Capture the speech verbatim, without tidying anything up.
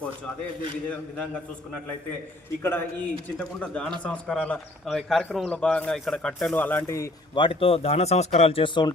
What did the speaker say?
అదే విధ- విధంగా చూసుకున్నట్లయితే ఇక్కడ ఈ చింతకుంట దాన సంస్కారాల ఆ, కార్యక్రమంలో భాగంగా ఇక్కడ కట్టెలు అలాంటి వాటితో దాన సంస్కారాలు చేస్తూ ఉంటారు.